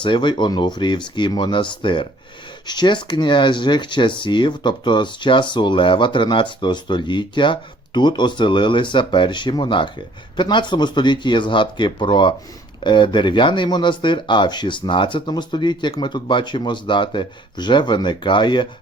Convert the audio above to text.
Красивий Онуфріївський монастир. Ще з княжих часів, тобто з часу Лева 13 століття, тут оселилися перші монахи. В 15 столітті є згадки про дерев'яний монастир, а в 16 столітті, як ми тут бачимо з дати, вже виникає